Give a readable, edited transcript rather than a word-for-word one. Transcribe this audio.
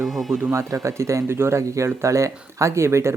ಹೋಗುವುದು ಮಾತ್ರ ಖಚಿತ ಎಂದು ಜೋರಾಗಿ ಕೇಳುತ್ತಾಳೆ. ಹಾಗೆಯೇ ವೇಟರ್.